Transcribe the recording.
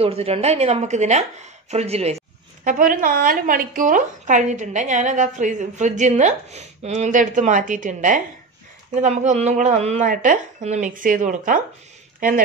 കൊടുത്തിട്ടുണ്ട്. ഇനി നമുക്കിതിനെ ഫ്രിഡ്ജിൽ വെച്ച് അപ്പോൾ ഒരു 4 മണിക്കൂർ കഴിഞ്ഞിട്ടുണ്ട്. ഞാനത് ആ ഫ്രിഡ്ജിൽ നിന്ന് ഇതെടുത്ത് മാറ്റിയിട്ടുണ്ട്. ഇനി നമുക്ക് ഒന്നും കൂടെ നന്നായിട്ട് ഒന്ന് മിക്സ് ചെയ്ത് കൊടുക്കാം.